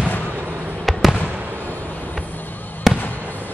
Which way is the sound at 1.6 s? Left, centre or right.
Left.